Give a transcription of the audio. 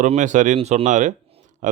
அவருமே சரின்னு சொன்னார்.